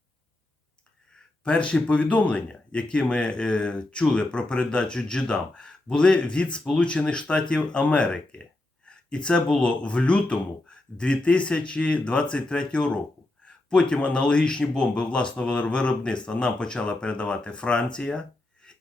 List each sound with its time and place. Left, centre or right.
1.5 s speech: left